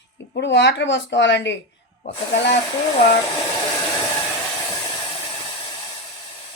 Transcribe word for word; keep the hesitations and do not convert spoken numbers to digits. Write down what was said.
ఇప్పుడు వాటర్ పోసుకోవాలండి. ఒక glass water.